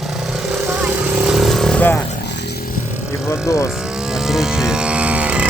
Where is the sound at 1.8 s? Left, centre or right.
Left.